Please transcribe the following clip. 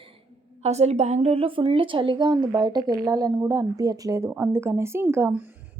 అసలు బెంగళూరులో ఫుల్ చలిగా ఉంది, బయటకు వెళ్ళాలని కూడా అనిపించట్లేదు. అందుకనేసి ఇంకా.